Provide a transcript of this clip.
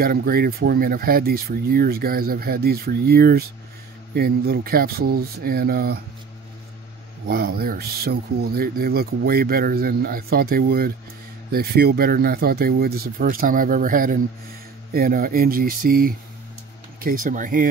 Got them graded for me, and I've had these for years, guys. I've had these for years in little capsules, and wow, they are so cool. They look way better than I thought they would. They feel better than I thought they would. This is the first time I've ever had an NGC case in my hand.